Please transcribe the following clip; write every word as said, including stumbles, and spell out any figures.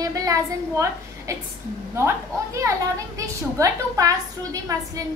As in what? It's not only allowing the sugar to pass through the muslin.